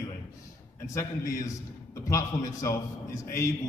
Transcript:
Anyway. And secondly is the platform itself is able